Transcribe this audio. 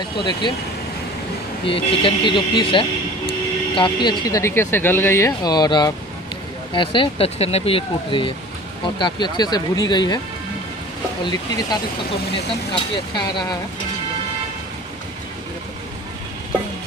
तो देखिए ये चिकन की जो पीस है काफ़ी अच्छी तरीके से गल गई है और ऐसे टच करने पे ये टूट रही है और काफ़ी अच्छे से भुनी गई है और लिट्टी के साथ इसका कॉम्बिनेशन काफ़ी अच्छा आ रहा है।